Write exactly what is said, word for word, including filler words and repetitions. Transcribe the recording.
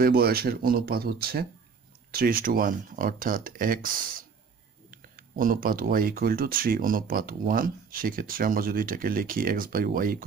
বয়সের অনুপাত হচ্ছে three two one, অর্থাৎ এক্স অনুপাত Y equal to three অনুপাত ওয়ান। সেক্ষেত্রে আমরা যদি এটাকে লিখি x by Y.